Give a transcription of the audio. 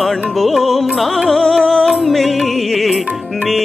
காண்போம் நாம் மெய்யே.